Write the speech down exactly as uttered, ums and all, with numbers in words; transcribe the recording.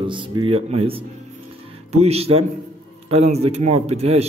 Büyü yapmayız. Bu işlem aranızdaki muhabbeti her